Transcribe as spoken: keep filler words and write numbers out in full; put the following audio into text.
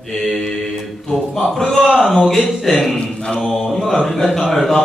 えーとまあ、これはあの現時点、あの今から振り返って考えると。